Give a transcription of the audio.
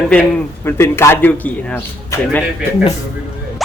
มันเป็นการ์ดยูกินะครับ เห็นไหม ไม่ได้เป็นการ์ตูนไม่รู้เลย